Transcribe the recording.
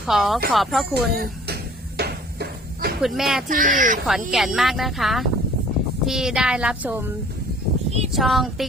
ขอขอบพระคุณ คุณแม่ที่ขอนแก่นมากนะคะ ที่ได้รับชม ช่องติ๊ก